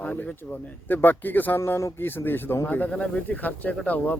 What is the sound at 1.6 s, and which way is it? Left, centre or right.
Speech, left.